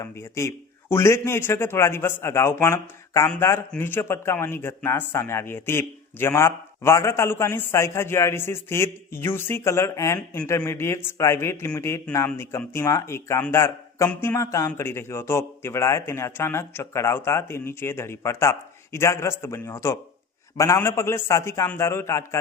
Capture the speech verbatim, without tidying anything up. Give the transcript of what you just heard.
આરંભી હતી. ઉલ્લેખનીય છે કે થોડા દિવસ અગાઉ પણ કામદાર નીચે પટકાવાની ઘટના સામે આવી હતી, જેમાં વાગરા તાલુકાની સાયખા જીઆઈડીસી સ્થિત U C Colour and Intermediates Private Limited નામની કંપનીમાં એક કામદાર કંપનીમાં કામ કરી રહ્યો હતો. તે વેળાએ તેને અચાનક ચક્કર આવતા તે નીચે ઢળી પડતા ઇજાગ્રસ્ત બન્યો હતો. બનાવને પગલે સાથી કામદારોએ તાત્કાલિક.